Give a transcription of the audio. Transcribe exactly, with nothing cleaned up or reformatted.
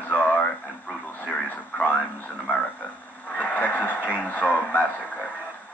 Bizarre and brutal series of crimes in America, the Texas Chainsaw Massacre.